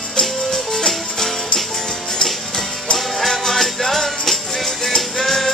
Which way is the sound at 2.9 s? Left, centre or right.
Centre.